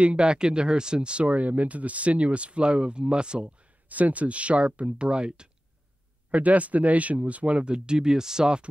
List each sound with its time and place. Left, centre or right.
0.0 s speech: right
3.9 s speech: right
6.3 s speech: right; by 8.6 s centre